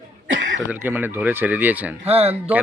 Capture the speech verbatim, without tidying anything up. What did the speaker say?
তাদেরকে মানে ধরে ছেড়ে দিয়েছেন? হ্যাঁ।